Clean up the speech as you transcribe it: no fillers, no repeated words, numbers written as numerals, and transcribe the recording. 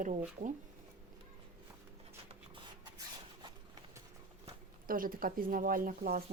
Року. Теж така пізнавальна, класна.